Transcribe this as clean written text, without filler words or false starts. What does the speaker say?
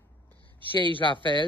Și aici la fel.